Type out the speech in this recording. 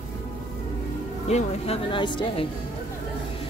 Anyway, have a nice day.